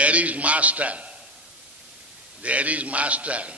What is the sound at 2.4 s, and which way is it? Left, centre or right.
A man's voice, right.